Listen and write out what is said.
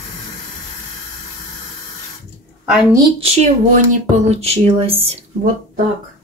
А ничего не получилось. Вот так.